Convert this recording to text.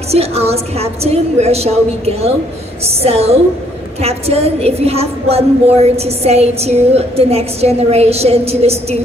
To ask Captain, where shall we go? So, Captain, if you have one word to say to the next generation, to the students.